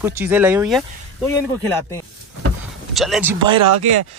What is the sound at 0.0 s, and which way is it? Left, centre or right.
Speech, centre.